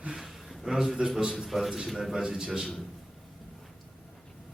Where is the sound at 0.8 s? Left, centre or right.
Centre.